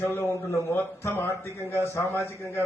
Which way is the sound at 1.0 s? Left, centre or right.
Left.